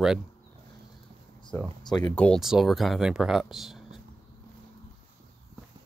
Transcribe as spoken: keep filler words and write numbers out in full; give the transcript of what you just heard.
Red. So it's like a gold silver kind of thing, perhaps.